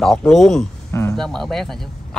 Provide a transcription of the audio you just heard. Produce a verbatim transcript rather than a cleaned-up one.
Đọt luôn. Ừ. Đó mở bét rồi chứ.